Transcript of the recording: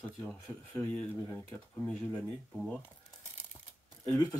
Sorti en février 2024, premier jeu de l'année pour moi. Au début, je